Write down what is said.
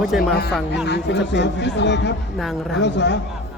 ก็จะมาฝั่งนี้ก็จะเป็น นางรำ